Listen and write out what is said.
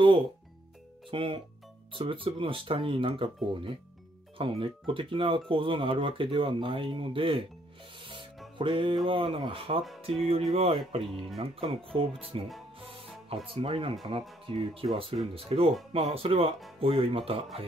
その粒々の下になんかこうね、歯の根っこ的な構造があるわけではないので、これは歯っていうよりはやっぱり何かの鉱物の集まりなのかなっていう気はするんですけど、まあそれはおいおいまた、